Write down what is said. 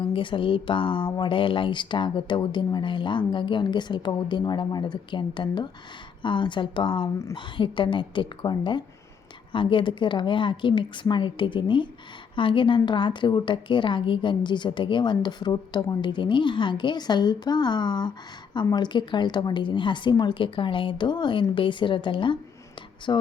ಸ್ವಲ್ಪ ವಡೆ ಎಲ್ಲ ಇಷ್ಟ ಆಗುತ್ತೆ, ಉದ್ದಿನ ವಡೆ ಎಲ್ಲ. ಹಂಗಾಗಿ ಅವನಿಗೆ ಸ್ವಲ್ಪ ಉದ್ದಿನ ವಡೆ ಮಾಡೋದಕ್ಕೆ ಅಂತಂದು ಸ್ವಲ್ಪ ಹಿಟ್ಟನ್ನು ಎತ್ತಿಟ್ಕೊಂಡೆ. ಹಾಗೆ ಅದಕ್ಕೆ ರವೆ ಹಾಕಿ ಮಿಕ್ಸ್ ಮಾಡಿಟ್ಟಿದ್ದೀನಿ. ಹಾಗೆ ನಾನು ರಾತ್ರಿ ಊಟಕ್ಕೆ ರಾಗಿ ಗಂಜಿ ಜೊತೆಗೆ ಒಂದು ಫ್ರೂಟ್ ತೊಗೊಂಡಿದ್ದೀನಿ. ಹಾಗೆ ಸ್ವಲ್ಪ ಮೊಳಕೆ ಕಾಳು ತೊಗೊಂಡಿದ್ದೀನಿ. ಹಸಿ ಮೊಳಕೆ ಕಾಳೇ ಇದು, ಏನು ಬೇಯಿಸಿರೋದಲ್ಲ. ಸೊ.